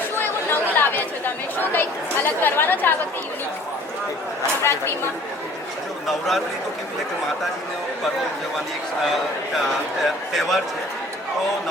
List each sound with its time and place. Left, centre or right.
0.2 s chatter: left
6.1 s a man's voice: centre
10.0 s a man's voice: centre